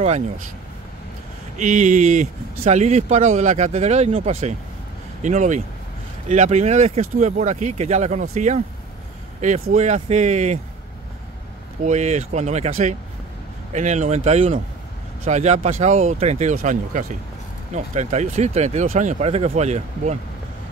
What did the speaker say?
Años. Y salí disparado de la catedral y no pasé. Y no lo vi. La primera vez que estuve por aquí, que ya la conocía, fue hace, pues cuando me casé, en el 91. O sea, ya ha pasado 32 años casi. No, 31, sí, 32 años, parece que fue ayer. Bueno.